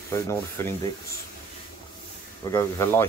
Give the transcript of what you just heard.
Including all the filling bits. We'll go with a light.